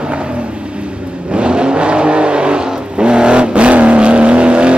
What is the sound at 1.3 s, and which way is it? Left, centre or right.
Vehicle, right.